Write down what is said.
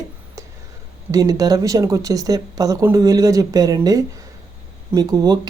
దీని ధర విషయానికి వచ్చేస్తే 11,000గా చెప్పారండి. మీకు ఓకే.